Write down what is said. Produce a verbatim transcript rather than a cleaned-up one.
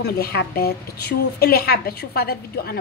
اللي حابة تشوف اللي حابة تشوف هذا الفيديو أنا.